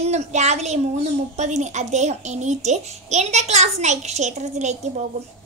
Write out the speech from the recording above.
എന്നും രാവിലെ 3:30 അദ്ദേഹം എണീറ്റ് ഗണിത ക്ലാസ്സിനായി ക്ഷേത്രത്തിലേക്ക് പോകും.